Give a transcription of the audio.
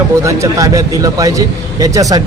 बौद्धांच्या ताब्यात दिलं पाहिजे. याच्यासाठी.